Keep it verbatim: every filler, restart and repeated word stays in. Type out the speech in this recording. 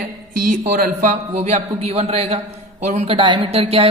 ई और अल्फा, वो भी आपको गिवन रहेगा, और उनका डायमीटर क्या है।